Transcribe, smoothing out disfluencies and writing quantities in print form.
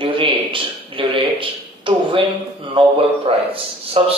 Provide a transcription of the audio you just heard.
Laureate to win Nobel Prize.